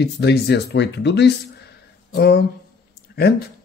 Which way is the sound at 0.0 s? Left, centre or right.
Left.